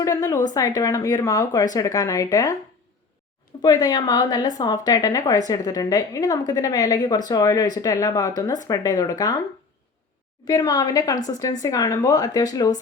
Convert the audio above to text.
കൂടി ഒന്ന് ലൂസായിട്ട് വേണം ഈ ഒരു മാവ് കുഴച്ചെടുക്കാനായിട്ട്. ഇപ്പോൾ ഇത് ഞാൻ മാവ് നല്ല സോഫ്റ്റായിട്ട് തന്നെ കുഴച്ചെടുത്തിട്ടുണ്ട്. ഇനി നമുക്കിതിന്റെ മേലേക്ക് കുറച്ച് ഓയിൽ ഒഴിച്ചിട്ട് എല്ലാ ഭാഗത്തൊന്ന് സ്പ്രെഡ് ചെയ്ത് കൊടുക്കാം. ഇപ്പോൾ ഈ ഒരു മാവിന്റെ കൺസിസ്റ്റൻസി കാണുമ്പോൾ അത്യാവശ്യം ലൂസ്.